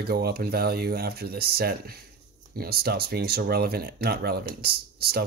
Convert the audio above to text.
Go up in value after this set, you know, stops being so relevant, not relevant, stops.